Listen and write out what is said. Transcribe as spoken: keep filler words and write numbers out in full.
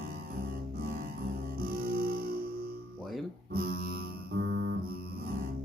ወይም።